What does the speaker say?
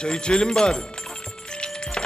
Çay içelim bari.